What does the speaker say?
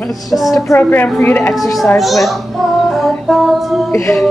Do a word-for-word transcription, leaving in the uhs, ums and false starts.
It's just a program for you to exercise with.